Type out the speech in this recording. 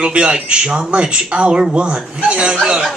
It'll be like, Sean Lynch, hour one. You know,